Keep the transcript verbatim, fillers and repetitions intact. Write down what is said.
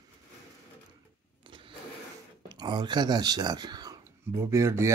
Arkadaşlar, bu bir diğer.